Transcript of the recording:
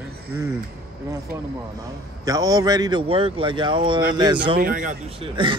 We're gonna have fun tomorrow, now. Y'all all ready to work? Like y'all all in that zone? I ain't gotta do shit, man.